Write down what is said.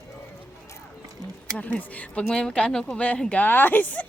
Pag may makaano ko ba, guys?